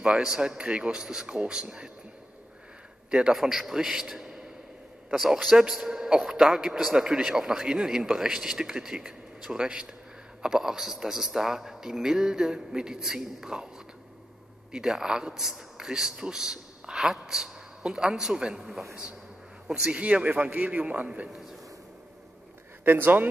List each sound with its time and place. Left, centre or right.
0.0 s a man's voice: centre
3.1 s a man's voice: centre
3.3 s a man's voice: centre
14.7 s a man's voice: centre
19.7 s a man's voice: centre; by 21.1 s right
21.3 s a man's voice: centre
22.8 s speech: right